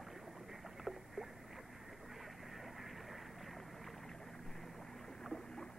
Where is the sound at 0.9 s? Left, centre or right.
Centre.